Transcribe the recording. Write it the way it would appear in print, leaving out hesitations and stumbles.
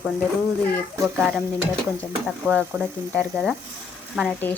కొందరు ఎక్కువ కారం తింటారు, కొంచెం తక్కువ కూడా తింటారు కదా. మన టేస్ట్.